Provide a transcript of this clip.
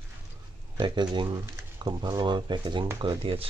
Packaging খুব ভালোভাবে packaging করে দিয়েছে।